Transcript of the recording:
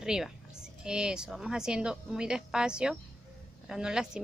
Arriba. Eso, vamos haciendo muy despacio para no lastimar.